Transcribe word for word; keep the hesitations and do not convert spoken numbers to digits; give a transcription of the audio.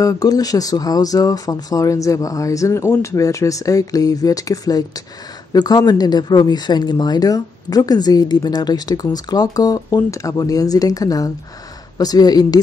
Glückliche Zuhause von Florian Silbereisen und Beatrice Egli wird gepflegt. Willkommen in der Promi-Fangemeinde. Drücken Sie die Benachrichtigungsglocke und abonnieren Sie den Kanal. Was wir in